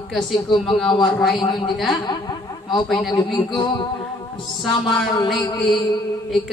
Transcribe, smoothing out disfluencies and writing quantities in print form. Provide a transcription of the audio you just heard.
Kasi ko mga Waraynon dida, maupay na Domingo, Samar, Leyte,